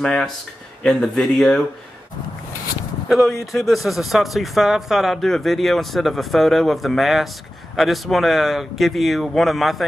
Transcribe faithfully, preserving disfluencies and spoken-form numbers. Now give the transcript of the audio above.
Mask in the video. Hello YouTube, this is Asatsu five. Thought I'd do a video instead of a photo of the mask. I just want to give you one of my things.